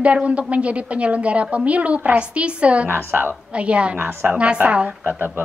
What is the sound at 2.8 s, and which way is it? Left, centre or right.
Speech, right.